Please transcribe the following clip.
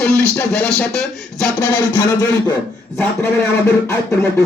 40টা জেলার সাথে যাত্রাবাড়ি থানা জড়িত। যাত্রাবাড়ি আমাদের আয়ত্তের মধ্যে।